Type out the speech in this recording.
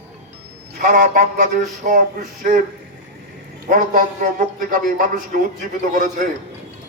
সারা বাংলাদেশ সহ বিশ্বের গণতন্ত্র মুক্তিকামী মানুষকে উজ্জীবিত করেছে।